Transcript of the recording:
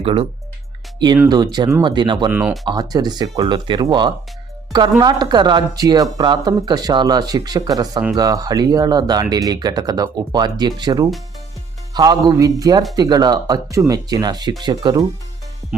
ಇಂದು ಜನ್ಮದಿನವನ್ನು ಆಚರಿಸಿಕೊಳ್ಳುತ್ತಿರುವ ಕರ್ನಾಟಕ ರಾಜ್ಯ ಪ್ರಾಥಮಿಕ ಶಾಲಾ ಶಿಕ್ಷಕರ ಸಂಘ ಹಳಿಯಾಳ ದಾಂಡೇಲಿ ಘಟಕದ ಉಪಾಧ್ಯಕ್ಷರು ಹಾಗೂ ವಿದ್ಯಾರ್ಥಿಗಳ ಅಚ್ಚುಮೆಚ್ಚಿನ ಶಿಕ್ಷಕರು.